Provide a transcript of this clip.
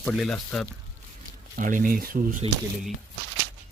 पडलेले असतात. आळीने सुसही केलेली.